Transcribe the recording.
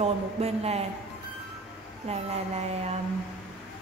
Một bên là.